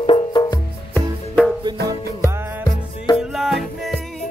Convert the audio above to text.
Open up your mind and see like me.